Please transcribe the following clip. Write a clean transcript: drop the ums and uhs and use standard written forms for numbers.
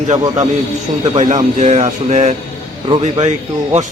যাবৎ আমি শুনতে পাইলাম যে আসলে রবি ভাই একটু অসুস্থ।